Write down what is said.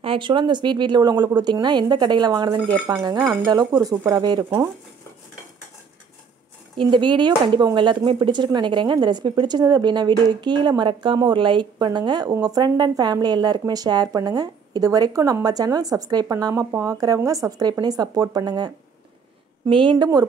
ஆக்சுவலாக இந்த ஸ்வீட் வீட்டில் உள்ளவங்களுக்கு கொடுத்தீங்கன்னா எந்த கடையில் வாங்குறதுன்னு கேட்பாங்கங்க. அந்த அளவுக்கு ஒரு சூப்பராகவே இருக்கும். இந்த வீடியோ கண்டிப்பாக உங்கள் எல்லாத்துக்குமே பிடிச்சிருக்குன்னு நினைக்கிறேங்க. இந்த ரெசிபி பிடிச்சிருந்தது அப்படின்னா வீடியோ கீழே மறக்காமல் ஒரு லைக் பண்ணுங்கள். உங்கள் friend and family எல்லாருக்குமே ஷேர் பண்ணுங்கள். இது வரைக்கும் நம்ம சேனல் சப்ஸ்கிரைப் பண்ணாமல் பார்க்குறவங்க சப்ஸ்கிரைப் பண்ணி சப்போர்ட் பண்ணுங்கள். மீண்டும் ஒரு